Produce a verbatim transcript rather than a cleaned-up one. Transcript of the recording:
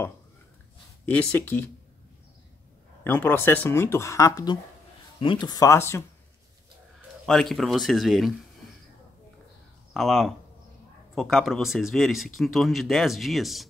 Esse aqui. É um processo muito rápido, muito fácil. Olha aqui para vocês verem. Olha lá, ó. Focar para vocês verem, isso aqui em torno de dez dias.